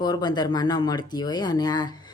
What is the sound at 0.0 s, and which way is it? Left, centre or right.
Speech, centre.